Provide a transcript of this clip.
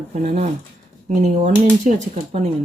பண்ணேன்னா இங்கே நீங்கள் 1 இன்ச்சு வச்சு கட் பண்ணிங்கன்னா.